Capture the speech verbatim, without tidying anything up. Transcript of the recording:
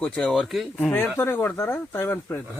వచ్చే వరకు. స్ప్రేయర్ తోనే కొడతారా, తైవాన్ స్ప్రేయర్?